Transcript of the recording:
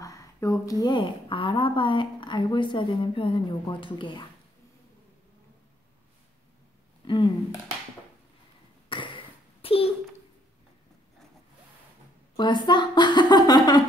여기에 알고 있어야 되는 표현은 요거 두 개야. T. 뭐였어?